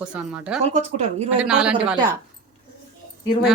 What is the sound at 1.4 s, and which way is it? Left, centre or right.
Speech, centre.